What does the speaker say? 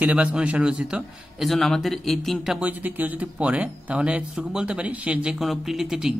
Syllabus অনুসারে রচিত। এজন্য আমাদের এই তিনটা বই যদি কেউ যদি পড়ে তাহলে এতটুকু বলতে পারি সে যে কোনো প্রিলিতে টিকবে।